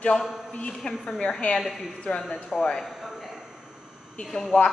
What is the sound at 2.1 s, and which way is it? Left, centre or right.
Speech, left.